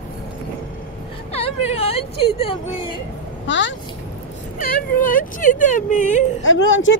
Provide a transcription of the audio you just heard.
Everyone cheated me. Huh? Everyone cheated me. Everyone cheat.